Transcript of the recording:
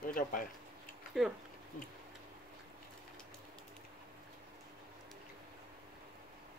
แล้วจะไป เออ